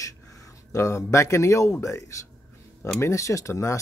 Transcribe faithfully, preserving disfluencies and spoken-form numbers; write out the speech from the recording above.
Uh, back in the old days. I mean, it's just a nice